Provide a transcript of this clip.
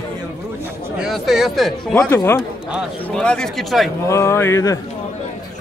Jeste, jeste. Gotovo, a? Šumadijski čaj. A, ide.